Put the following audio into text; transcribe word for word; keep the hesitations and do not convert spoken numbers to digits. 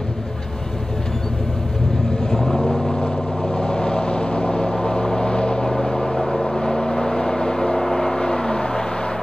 (no speech)